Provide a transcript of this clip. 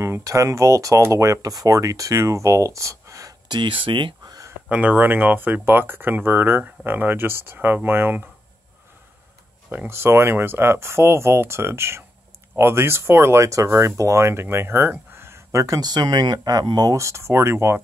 10 volts all the way up to 42 volts DC, and they're running off a buck converter, and I just have my own thing. So anyways, at full voltage, all these four lights are very blinding. They hurt. They're consuming at most 40 watts.